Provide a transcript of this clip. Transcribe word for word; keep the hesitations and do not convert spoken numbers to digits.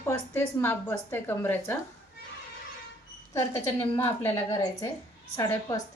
पस्तीस माप बसतंय कमरेचं, तर त्याच्या निम्म आपल्याला करायचं आहे साडे पस्तीस.